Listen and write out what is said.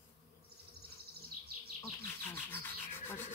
Oturun.